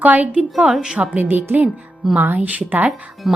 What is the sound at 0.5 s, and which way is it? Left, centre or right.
Speech, centre.